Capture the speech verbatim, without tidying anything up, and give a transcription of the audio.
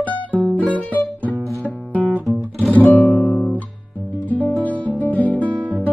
(no speech)